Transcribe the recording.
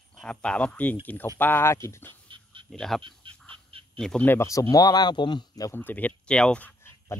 หาปลามาปิ้งกินข้าวปลากิน นี่แหละครับ นี่ผมได้บักสมหม้อมาครับผม เดี๋ยวผมจะไปเฮ็ดแจ่วปลา